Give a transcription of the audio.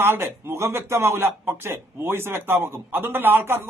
ആളുടെ മുഖം വ്യക്തമാവില്ല, പക്ഷേ വോയിസ് വ്യക്തമാക്കും. അതുകൊണ്ടല്ല ആൾക്കാർക്ക്.